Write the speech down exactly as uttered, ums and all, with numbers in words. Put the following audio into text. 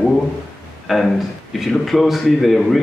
Wool. And if you look closely, they are really